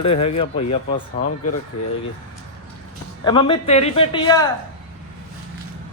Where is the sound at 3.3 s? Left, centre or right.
Centre.